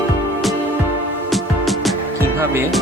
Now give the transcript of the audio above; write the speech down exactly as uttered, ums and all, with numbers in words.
কিভাবে।